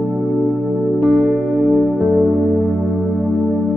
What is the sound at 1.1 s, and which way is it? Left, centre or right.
Music, centre.